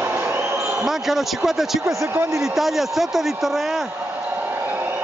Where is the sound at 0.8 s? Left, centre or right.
Centre.